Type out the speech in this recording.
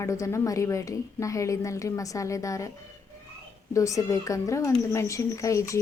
ಮಾಡೋದನ್ನು ಮರಿಬೇಡ್ರಿ. ನಾ ಹೇಳಿದ್ನಲ್ರಿ, ಮಸಾಲೆದಾರ ದೋಸೆ ಬೇಕಂದ್ರೆ ಒಂದು ಮೆಣಸಿನ್ಕಾಯಿ.